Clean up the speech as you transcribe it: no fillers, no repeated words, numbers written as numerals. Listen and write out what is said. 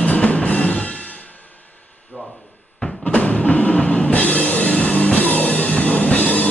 Drop it.